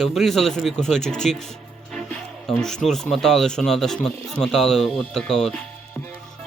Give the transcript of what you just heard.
Обрізали собі кусочок чікс. Там шнур смотали, що треба, смотали, от така от.